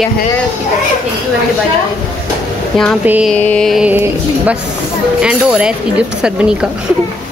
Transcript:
है। Thank you. यहाँ पे बस एंड हो रहा है इसकी गिफ्ट सेरेमनी का।